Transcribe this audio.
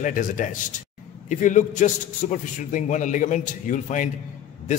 It is attached. If you look just superficial to the inguinal ligament, you will find this.